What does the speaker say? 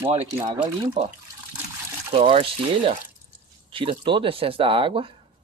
Molha aqui na água limpa, ó. Torce ele, ó. Tira todo o excesso da água.